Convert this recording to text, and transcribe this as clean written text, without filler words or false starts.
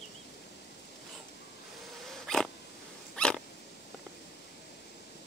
(no speech)